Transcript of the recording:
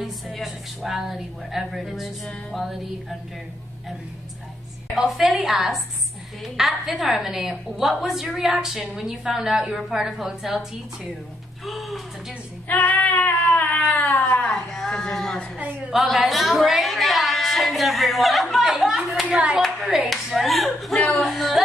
Sex, sexuality, whatever it is, just equality under everyone's eyes. Opheli asks, at Fifth Harmony, what was your reaction when you found out you were part of Hotel T2? It's a doozy. Ah! Because there's monsters. Well, guys, great reactions, everyone. Thank you for your cooperation. No.